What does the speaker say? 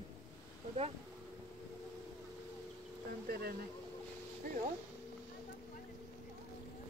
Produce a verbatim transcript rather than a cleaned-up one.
Oda? Tamperene. Joo.